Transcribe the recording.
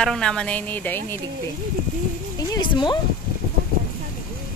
Harong naman na ini, dai ini digdi. Ini mismo?